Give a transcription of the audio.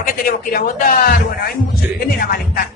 Qué tenemos que ir a votar? Bueno, hay mucho, genera malestar.